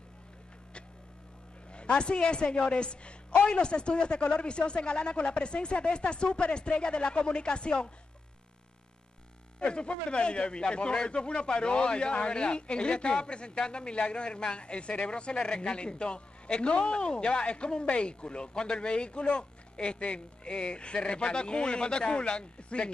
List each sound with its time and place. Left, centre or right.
1.7 s a man's voice: left
9.6 s a man's voice: left